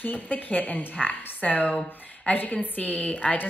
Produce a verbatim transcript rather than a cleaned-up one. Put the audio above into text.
Keep the kit intact. So as you can see, I just